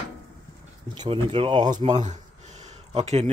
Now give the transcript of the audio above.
Können wir den Grill auch ausmachen. Okay,